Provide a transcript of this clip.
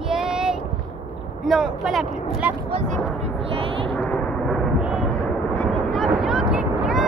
Vieille. Non, pas la troisième plus vieille. Et il y a des avions qui viennent.